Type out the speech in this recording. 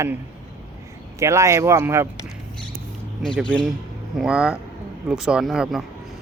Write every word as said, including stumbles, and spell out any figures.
แกะไล่ให้พร้อมครับ นี่จะเป็นหัวลูกศรนะครับเนาะ